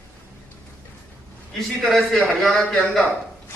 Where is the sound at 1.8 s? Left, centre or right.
Centre.